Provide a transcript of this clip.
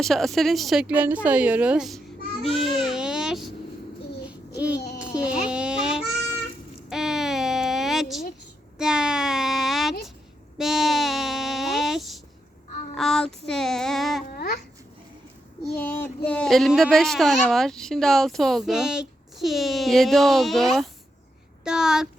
Asel'in çiçeklerini sayıyoruz. 1, 2, 3, 4, 5, 6, 7. Elimde 5 tane var. Şimdi 6 oldu. 8, 7 oldu. 9.